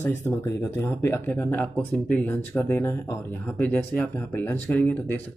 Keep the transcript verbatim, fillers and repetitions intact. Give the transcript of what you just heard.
इस्तेमाल करिएगा। तो यहाँ पे क्या करना है, आपको सिंपली लंच कर देना है और यहाँ पे जैसे आप यहाँ पे लंच करेंगे तो देख सकते।